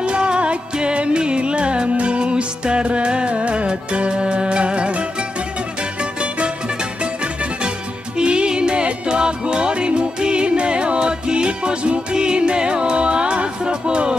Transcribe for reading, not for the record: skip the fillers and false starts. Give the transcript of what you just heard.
Και μίλα μου σταράτα. Είναι το αγόρι μου, είναι ο τύπος μου, είναι ο άνθρωπος.